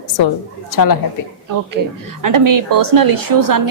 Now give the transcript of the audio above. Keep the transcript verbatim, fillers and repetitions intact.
So చాలా happy. Okay, అంటే మీ personal issues అన్ని.